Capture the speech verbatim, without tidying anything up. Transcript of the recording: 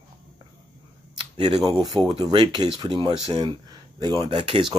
Yeah, they're gonna go forward with the rape case pretty much, and they're gonna that case gonna.